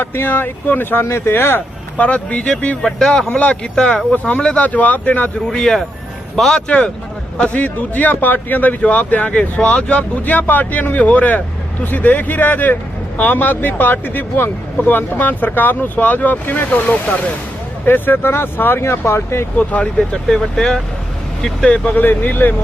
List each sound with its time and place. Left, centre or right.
0.0 s speech: left
1.0 s speech: left
2.0 s speech: left
5.5 s speech: centre
6.7 s speech: left
17.8 s speech: left
18.8 s speech: left
19.5 s speech: left
20.0 s speech: centre
21.7 s speech: left
22.0 s speech: left